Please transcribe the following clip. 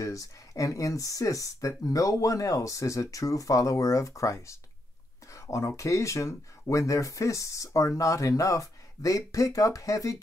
And insists that no one else is a true follower of Christ. On occasion, when their fists are not enough, they pick up heavy